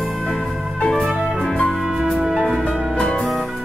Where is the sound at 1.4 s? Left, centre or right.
Centre.